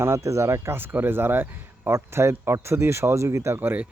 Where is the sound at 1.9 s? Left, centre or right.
Right.